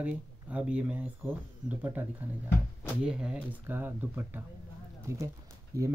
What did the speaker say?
अब ये मैं इसको दुपट्टा दिखाने जा रहा हूँ। ये है इसका दुपट्टा, ठीक है। ये।